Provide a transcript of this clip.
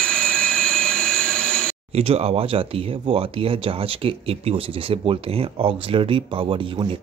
ये जो आवाज़ आती है वो आती है जहाज़ के APU से, जिसे बोलते हैं auxiliary power unit.